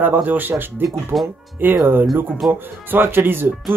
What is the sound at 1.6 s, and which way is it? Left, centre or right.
Speech, right.